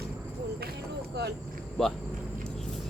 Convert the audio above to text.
อุ่นไปให้ลูกก่อน บ่